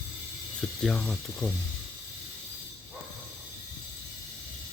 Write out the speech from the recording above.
สุดยอดทุกคน